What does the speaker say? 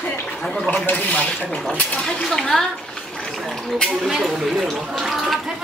Hai tong na.